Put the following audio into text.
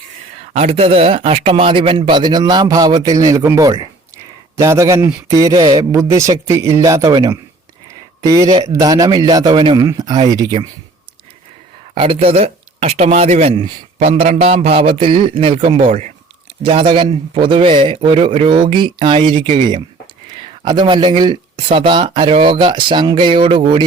അടുത്തത് അഷ്ടമാധിപൻ 11-ാം ഭാവത്തിൽ നിൽക്കുമ്പോൾ ജാതകൻ തീരെ ബുദ്ധിശക്തി ഇല്ലാത്തവനും തീരെ ധനമില്ലാത്തവനും ആയിരിക്കും. അടുത്തത് അഷ്ടമാധിപൻ 12-ാം ഭാവത്തിൽ നിൽക്കുമ്പോൾ ജാതകൻ പൊതുവെ ഒരു രോഗി ആയിരിക്കുകയും അതുമല്ലെങ്കിൽ സദാ രോഗശങ്കയോടുകൂടി.